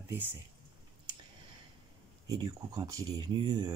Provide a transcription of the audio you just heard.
Vaisselle. Et du coup, quand il est venu,